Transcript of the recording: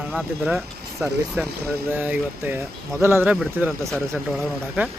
ಅನ್ನತ್ತಿದ್ರ service centre ಇವತ್ತು ಮೊದಲಾದ್ರೆ ಬಿಡ್ತಿದ್ರಂತ service centre ಒಳಗೆ ನೋಡಾಕ.